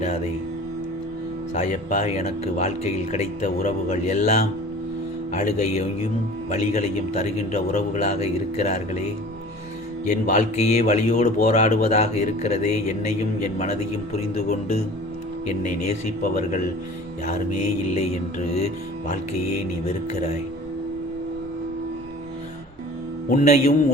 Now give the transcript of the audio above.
விடாதே. சாயப்பா, எனக்கு வாழ்க்கையில் கிடைத்த உறவுகள் எல்லாம் அழுகையையும் வலிகளையும் தருகின்ற உறவுகளாக இருக்கிறார்களே. என் வாழ்க்கையே வலியோடு போராடுவதாக இருக்கிறதே. என்னையும் என் மனதையும் புரிந்து கொண்டு என்னை நேசிப்பவர்கள் யாருமே இல்லை என்று வாழ்க்கையே நீ வெறுக்கிறாய். உன்னையும்.